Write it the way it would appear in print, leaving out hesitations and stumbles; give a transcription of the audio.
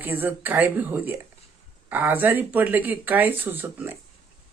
बाकीचं काय बी होऊ द्या, आजारी पडलं की काय सुचत नाही.